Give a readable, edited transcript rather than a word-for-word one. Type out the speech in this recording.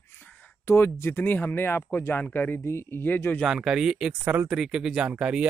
तो जितनी हमने आपको जानकारी दी, ये जो जानकारी है एक सरल तरीके की जानकारी है।